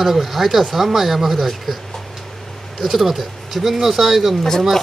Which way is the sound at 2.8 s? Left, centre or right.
Centre.